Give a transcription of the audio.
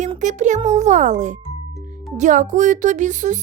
Прямували. Дякую тобі, сусіде.